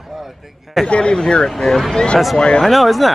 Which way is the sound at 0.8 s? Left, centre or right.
Left.